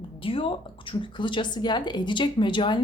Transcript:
Diyor çünkü kılıç ası geldi, edecek mecaliniz.